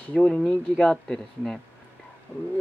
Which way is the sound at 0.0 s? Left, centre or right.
Left.